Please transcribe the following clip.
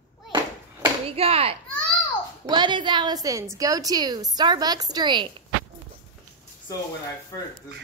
Wait. We got. No! What is Allison's go-to Starbucks drink? So when I first, this